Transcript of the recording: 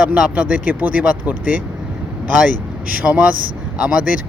না আপনাদেরকে প্রতিবাদ করতে। ভাই, সমাজ আমাদের।